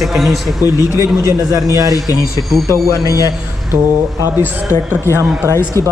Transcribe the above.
कहीं से कोई लीकेज मुझे नज़र नहीं आ रही, कहीं से टूटा हुआ नहीं है। तो अब इस ट्रैक्टर की हम प्राइस की।